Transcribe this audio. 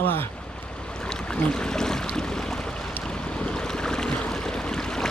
Wa.